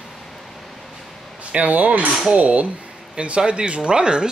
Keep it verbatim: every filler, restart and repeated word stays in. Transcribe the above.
And lo and behold, inside these runners,